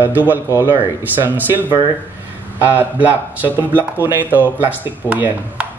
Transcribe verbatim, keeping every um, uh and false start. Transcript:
Dual color, isang silver at black. So itong black po na ito, plastic po yan.